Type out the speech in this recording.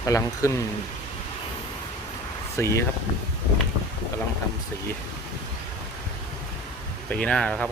กำลังขึ้น สีครับ กำลังทำสี ปีหน้าแล้วครับ